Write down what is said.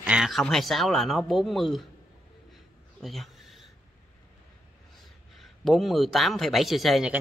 À 026 là nó 48,7 cc nha cả.